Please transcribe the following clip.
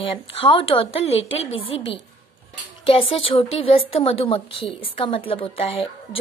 हैं। How doth the little busy bee, कैसे छोटी व्यस्त मधुमक्खी, इसका मतलब होता है।